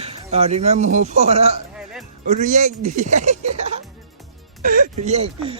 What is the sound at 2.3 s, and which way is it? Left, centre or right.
Speech, right.